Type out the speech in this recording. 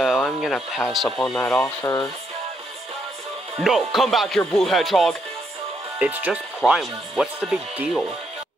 I'm gonna pass up on that offer. No, come back here, Blue Hedgehog! It's just Prime, what's the big deal?